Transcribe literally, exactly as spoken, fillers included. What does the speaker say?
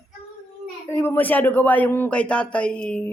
Hindi ba masyado gawa yung kay tatay.